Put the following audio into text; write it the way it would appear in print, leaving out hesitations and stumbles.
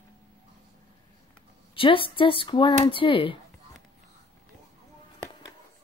Just disc 1 and 2.